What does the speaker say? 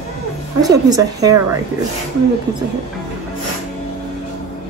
I see a piece of hair right here. What is a piece of hair?